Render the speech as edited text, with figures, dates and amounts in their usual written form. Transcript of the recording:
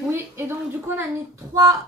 Oui, et donc du coup on a mis 3